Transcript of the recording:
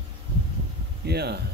Yeah.